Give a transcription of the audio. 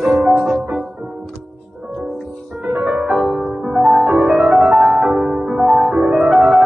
(no speech)